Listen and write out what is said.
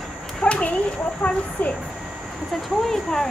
Kobe, what pirate is? It's a toy pirate.